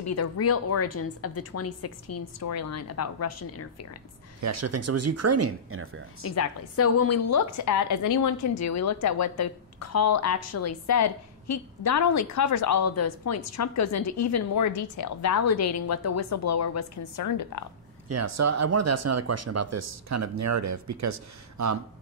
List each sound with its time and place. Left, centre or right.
0.0 s a woman's voice: left
4.4 s speech: right
6.2 s a woman's voice: left
18.0 s speech: right